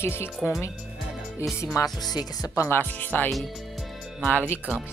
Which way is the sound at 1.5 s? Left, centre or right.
Left.